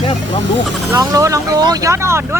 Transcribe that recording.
ลองดู ลองดูลองดูยอดอ่อนด้วย